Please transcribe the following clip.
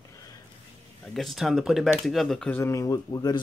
I guess it's time to put it back together, because I mean, what good is